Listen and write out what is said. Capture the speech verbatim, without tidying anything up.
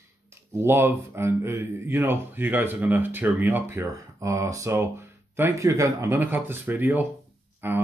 Love, and uh, you know, you guys are gonna tear me up here. Uh, so thank you again. I'm gonna cut this video. Uh,